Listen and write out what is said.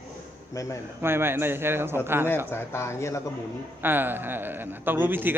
ไม่ไม่ ไม่ไม่น่าจะใช้ได้ทั้งสอง เราต้องแนบ ข้างครับ สายตาอย่างเงี้ยแล้วก็หมุน เออเออเออนะต้องรู้วิธี